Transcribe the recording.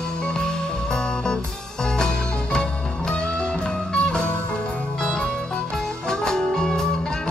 (no speech)